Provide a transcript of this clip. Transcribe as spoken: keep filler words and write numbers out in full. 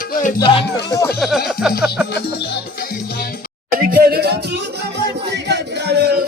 करून.